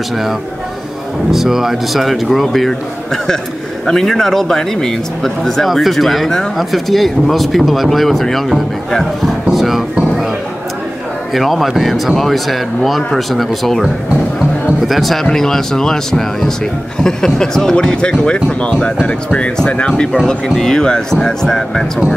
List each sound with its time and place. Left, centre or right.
1.3 s speech: centre
11.3 s speech: centre
14.9 s speech: centre